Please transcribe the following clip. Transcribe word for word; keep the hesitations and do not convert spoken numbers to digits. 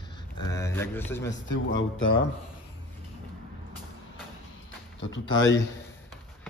E, Jak już jesteśmy z tyłu auta, to tutaj.